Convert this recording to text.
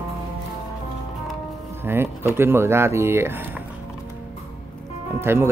Đấy, đầu tiên mở ra thì em thấy một.